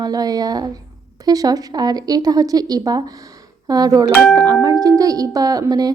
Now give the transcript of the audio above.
হিমালয়ার face wash. আর এটা হচ্ছে ইবা role. আমার কিন্তু ইবা মানে।